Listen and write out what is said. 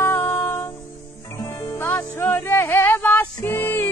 বাসরে বাসি।